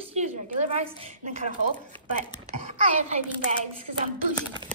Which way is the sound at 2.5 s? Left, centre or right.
Right.